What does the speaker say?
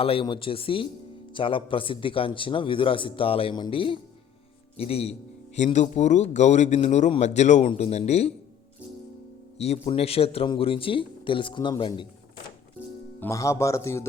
ఆలయం వచ్చేసి చాలా ప్రసిద్ధి కాంచిన విదురాసిద్ధ ఆలయం అండి. ఇది హిందూపూరు గౌరీబిదనూరు మధ్యలో ఉంటుందండి. ఈ పుణ్యక్షేత్రం గురించి తెలుసుకుందాం రండి. మహాభారత యుద్ధ.